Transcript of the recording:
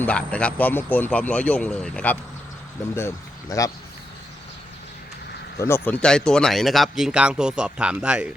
บาทนะครับพร้อมมงคลพร้อมล้อโยงเลยนะครับ เดิมๆนะครับ สนอกสนใจตัวไหนนะครับยิงกลางโทรสอบถามได้